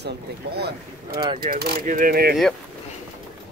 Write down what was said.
Something. All right, guys, let me get in here. Yep.